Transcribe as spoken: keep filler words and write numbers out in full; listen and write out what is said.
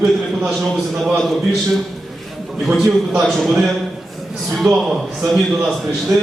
Любителів по нашій області набагато більше. І хотілося б так, щоб вони свідомо самі до нас прийшли.